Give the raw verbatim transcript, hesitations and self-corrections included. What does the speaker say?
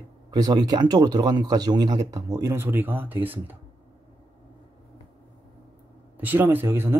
그래서 이렇게 안쪽으로 들어가는 것까지 용인하겠다, 뭐 이런 소리가 되겠습니다. 실험에서 여기서는.